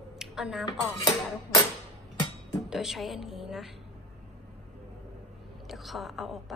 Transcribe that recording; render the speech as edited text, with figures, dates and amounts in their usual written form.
เอาน้ำออกนะคะทุกคน โดยใช้อันนี้นะ เดี๋ยวขอเอาออกไป